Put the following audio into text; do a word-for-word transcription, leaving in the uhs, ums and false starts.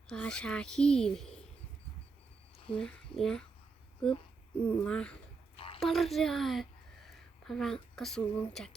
ราชาขี้ นะเนี่ย ปึ๊บมา ปะได้ พลังกระสุนลงจาก